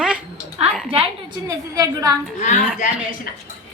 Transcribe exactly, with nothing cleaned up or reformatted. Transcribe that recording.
Joint వచ్చింది ఎత్తిదే కూడా. Join వేసిన.